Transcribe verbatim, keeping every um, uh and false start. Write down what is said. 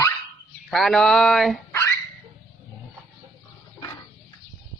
ขาน้อย